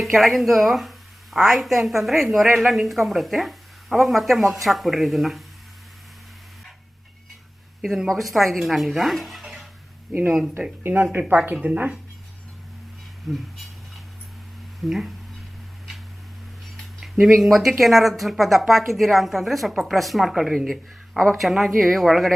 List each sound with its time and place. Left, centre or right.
0.0 s speech: centre
7.8 s speech: centre
10.1 s speech: right
13.3 s speech: centre
14.8 s a sound: centre
17.0 s speech: centre